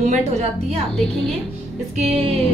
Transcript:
Movement हो जाती है। आप देखेंगे इसके।